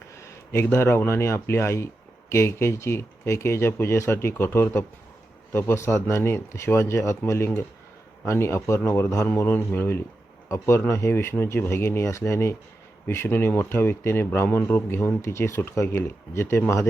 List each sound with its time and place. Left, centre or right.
0.2 s speech: left
9.5 s a man's voice: left